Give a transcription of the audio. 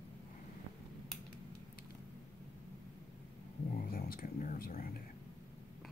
Whoa, that one's got nerves around it.